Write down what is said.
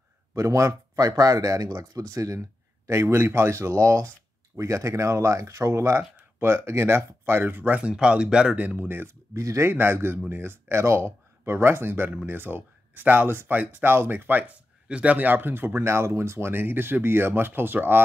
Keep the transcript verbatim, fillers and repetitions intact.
But the one fight prior to that, I think was like a split decision that he really probably should have lost, where he got taken down a lot and controlled a lot. But again, that fighter's wrestling probably better than Muniz. B J J not as good as Muniz at all, but wrestling's better than Muniz. So stylish fight, styles make fights. There's definitely opportunities for Brendan Allen to win this one, and he this should be a much closer odds.